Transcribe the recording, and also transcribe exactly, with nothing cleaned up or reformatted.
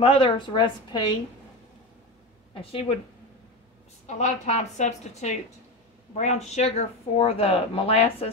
Mother's recipe, and she would a lot of times substitute brown sugar for the molasses.